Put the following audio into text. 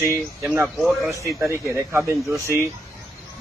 તેમના કો ટ્રસ્ટી તરીકે રેખાબેન જોશી.